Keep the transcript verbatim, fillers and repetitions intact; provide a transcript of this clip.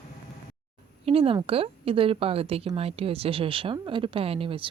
ഇനി നമുക്ക് ഇതൊരു ഭാഗത്തേക്ക് മാറ്റി വെച്ച ശേഷം ഒരു പാന് വെച്ച്.